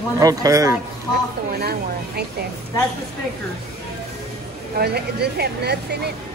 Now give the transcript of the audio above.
Okay. That's the one I want, right there. That's the Snickers. Oh, does this have nuts in it?